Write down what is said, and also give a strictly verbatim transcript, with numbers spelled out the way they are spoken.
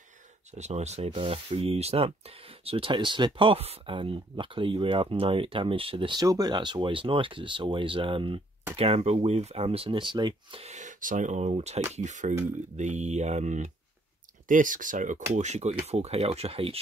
So it's nice they've uh, reused that. So we take the slip off, and luckily we have no damage to the steelbook. That's always nice because it's always um, a gamble with Amazon Italy. So I will take you through the um, disc. So of course you've got your four K Ultra H